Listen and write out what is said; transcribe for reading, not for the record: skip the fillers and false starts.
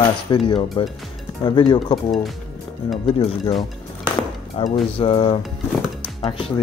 Last video, but my video a couple videos ago, I was actually.